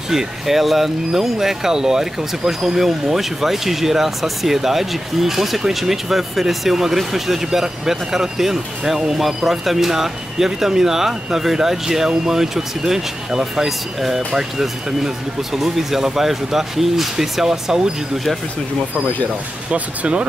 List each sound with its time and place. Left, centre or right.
0.1 s speech: centre
19.7 s speech: right